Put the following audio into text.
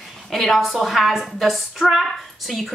And it also has the strap so you can